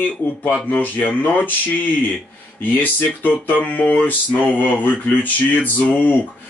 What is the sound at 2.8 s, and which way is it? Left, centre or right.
Speech, left.